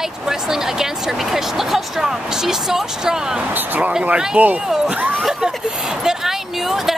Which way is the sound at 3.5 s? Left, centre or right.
Right.